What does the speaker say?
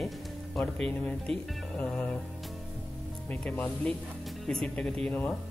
ඔයාලට පේනවා ඇති මේකේ මන්ත්ලි විසිට් එක තියෙනවා.